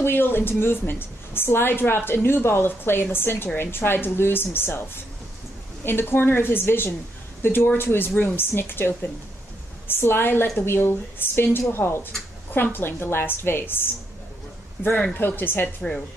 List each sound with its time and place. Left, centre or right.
0.0 s a woman's voice: left
5.9 s a woman's voice: left
14.8 s a woman's voice: left